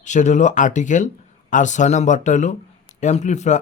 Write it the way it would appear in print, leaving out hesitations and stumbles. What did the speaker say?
সেটা হলো আর্টিকেল। আর 6 নাম্বারটা হলো।